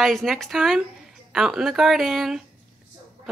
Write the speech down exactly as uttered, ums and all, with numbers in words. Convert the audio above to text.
Guys next time out in the garden.